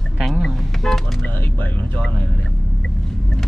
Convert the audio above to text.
Cánh rồi. Con X7 nó cho này là đẹp.